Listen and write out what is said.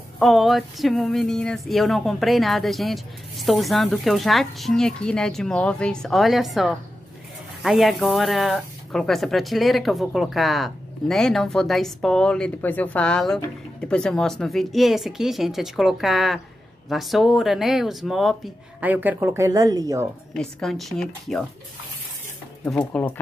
Ótimo, meninas. E eu não comprei nada, gente. Estou usando o que eu já tinha aqui, né, de móveis. Olha só. Aí agora, colocar essa prateleira que eu vou colocar, né? Não vou dar spoiler, depois eu falo. Depois eu mostro no vídeo. E esse aqui, gente, é de colocar vassoura, né? Os mop. Aí eu quero colocar ele ali, ó. Nesse cantinho aqui, ó. Eu vou colocar.